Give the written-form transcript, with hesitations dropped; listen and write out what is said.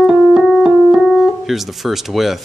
Here's the first with.